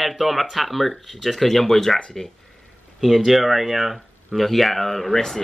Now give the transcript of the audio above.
I had to throw on my top merch just because YoungBoy dropped today. He in jail right now. You know, he got arrested.